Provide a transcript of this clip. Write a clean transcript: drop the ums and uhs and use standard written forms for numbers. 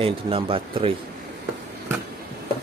And number 3.